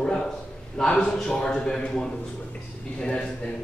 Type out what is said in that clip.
Else. And I was in charge of everyone that was with us. And